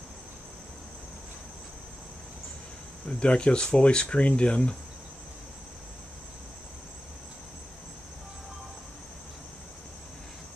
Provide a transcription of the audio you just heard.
The deck is fully screened in.